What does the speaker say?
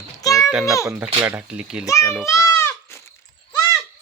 त्यांना पण धकला ढाकली केली त्या लोकांनी.